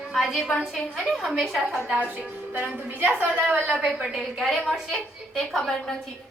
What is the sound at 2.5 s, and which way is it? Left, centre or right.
Speech, right.